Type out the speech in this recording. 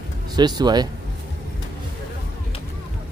สวยๆ